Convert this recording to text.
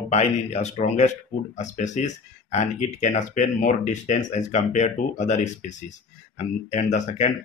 Pine is the strongest wood species and it can span more distance as compared to other species. And the second